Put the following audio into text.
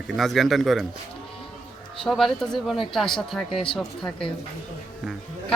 নাচ গান টান করেন? সবারই তো জীবনে একটা আশা থাকে, শখ থাকে। হ্যাঁ।